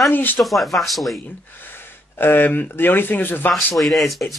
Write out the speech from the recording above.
Can use stuff like Vaseline. The only thing is with Vaseline is it's